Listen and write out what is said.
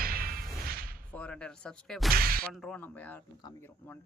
400 subscribe reach பண்ணுறோம். நம்ம யாருன்னு காமிக்கிறோம். 1.